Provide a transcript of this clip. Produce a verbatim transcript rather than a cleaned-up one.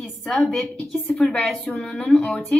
Ise Web iki nokta sıfır versiyonunun ortaya